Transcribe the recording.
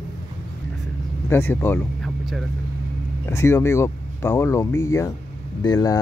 Gracias, Paolo. Muchas gracias. Ha sido amigo Paolo Milla de la